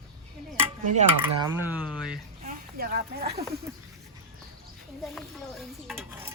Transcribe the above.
ไม่ได้อาบน้ำเลย อยากอาบไหมล่ะ ได้นิดเดียวเองพี่เอก